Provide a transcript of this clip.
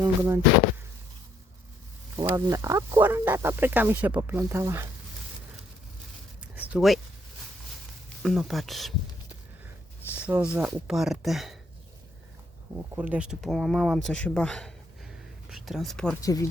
Wyciągnąć. Ładne. A kurde, papryka mi się poplątała. Stój. No patrz. Co za uparte. O kurde, jeszcze połamałam coś chyba przy transporcie.